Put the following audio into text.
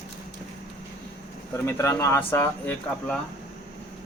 तर मित्रांनो, असा एक आपला.